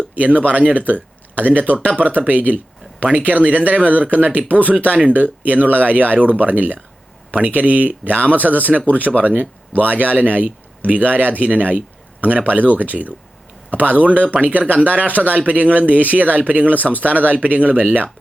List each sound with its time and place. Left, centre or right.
0.2 s speech: right
4.9 s speech: right